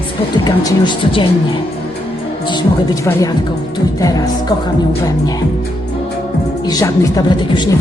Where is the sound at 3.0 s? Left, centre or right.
Centre.